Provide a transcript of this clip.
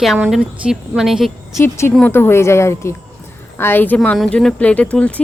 কেমন যেন চিপ, মানে সেই চিট চিট মতো হয়ে যায় আর কি। আর এই যে মানুর জন্য প্লেটে তুলছি।